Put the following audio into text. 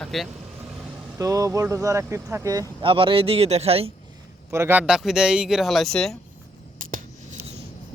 থাকে। তো bulldozer active থাকে। আবার এইদিকে দেখাই, পরে গাড্ডা খুঁজে এই করে হালাইছে।